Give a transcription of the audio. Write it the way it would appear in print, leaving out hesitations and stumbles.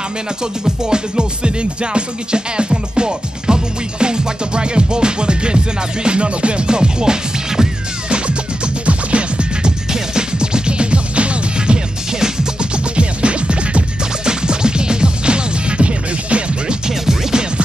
And I told you before, there's no sitting down, so get your ass on the floor. Other weak crews like to brag and boast, but against NIB, none of them come close. Can't come close. Can't come close. Can't.